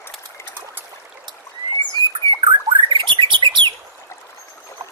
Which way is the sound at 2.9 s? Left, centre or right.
Right.